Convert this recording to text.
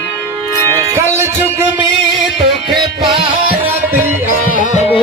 ڪل جگ ۾ توکي پارت آ.